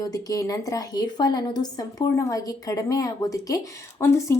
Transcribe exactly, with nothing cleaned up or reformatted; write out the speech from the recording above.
ನಂತರ hair fall ಅನ್ನೋದು ಸಂಪೂರ್ಣವಾಗಿ ಕಡಿಮೆ ಆಗೋದಕ್ಕೆ ಒಂದು.